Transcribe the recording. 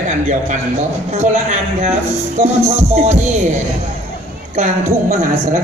อันเดียวกันบ่ คนละอันครับ กทมนี่ กลางทุ่งมหาสาร